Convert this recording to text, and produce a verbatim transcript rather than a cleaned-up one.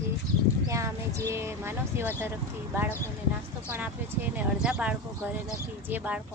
ત્યાં અમે જે માનવ સેવા તરફથી બાળકોને નાસ્તો પણ આપ્યો છે અને અડધા બાળકો ઘરે નથી, જે બાળકો.